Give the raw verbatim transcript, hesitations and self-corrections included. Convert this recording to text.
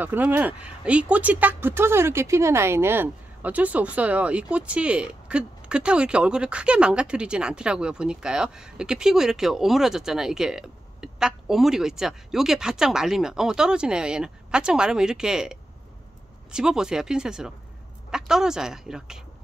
그러면 이 꽃이 딱 붙어서 이렇게 피는 아이는 어쩔 수 없어요. 이 꽃이 그, 그렇다고 이렇게 얼굴을 크게 망가뜨리진 않더라고요. 보니까요. 이렇게 피고 이렇게 오므러졌잖아요. 이게 딱 오므리고 있죠. 요게 바짝 말리면 어 떨어지네요. 얘는 바짝 마르면 이렇게 집어보세요. 핀셋으로 딱 떨어져요. 이렇게.